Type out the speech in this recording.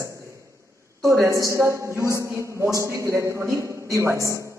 सकते हैं। तो resistor use in mostly electronic device.